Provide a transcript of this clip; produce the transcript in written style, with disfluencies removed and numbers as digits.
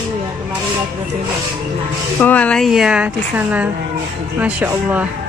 Oh alah iya di sana. Masya Allah.